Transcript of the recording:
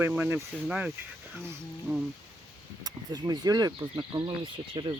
Мене всі знають. Це ж ми з Юлею познайомилися через.